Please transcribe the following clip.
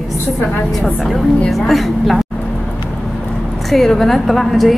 شكرا على تفضلي. تخيلوا بنات طلعنا جايين.